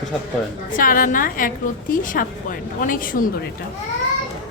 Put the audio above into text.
7 point. 4 আনা 1 রত্তি 7 point, অনেক সুন্দর এটা।